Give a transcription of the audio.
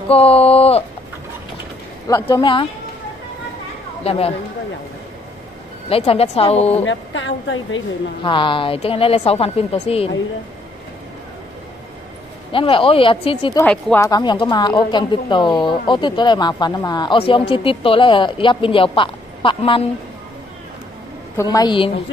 個落咗咩啊？你係咪啊？應該有嘅。你尋日收。琴日交低俾佢嘛。係，今日咧你收翻邊度先？係啦。因為我日次次都係掛咁樣噶嘛，我驚跌到，我跌到咧麻煩啊嘛。我上次跌到咧，入邊有800蚊，同埋現。